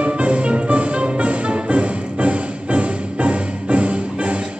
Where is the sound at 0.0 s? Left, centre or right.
Right.